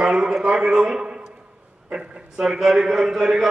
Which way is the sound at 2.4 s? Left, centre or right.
Centre.